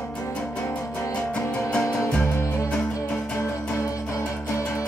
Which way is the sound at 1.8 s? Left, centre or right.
Left.